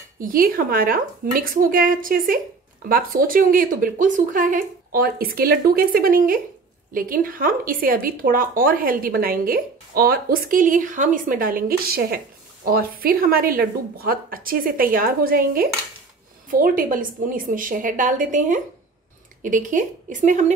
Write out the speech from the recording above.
ये हमारा मिक्स हो गया है अच्छे से। अब आप सोच रहे होंगे ये तो बिल्कुल सूखा है और इसके लड्डू कैसे बनेंगे, लेकिन हम इसे अभी थोड़ा और हेल्दी बनाएंगे और उसके लिए हम इसमें डालेंगे शहद और फिर हमारे लड्डू बहुत अच्छे से तैयार हो जाएंगे। 4 टेबल स्पून इसमें शहद डाल देते हैं। ये देखिए, इसमें हमने